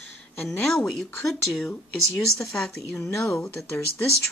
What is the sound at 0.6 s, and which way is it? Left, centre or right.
Speech, centre.